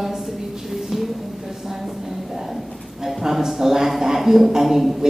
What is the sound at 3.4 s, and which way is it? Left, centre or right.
A woman's voice, centre.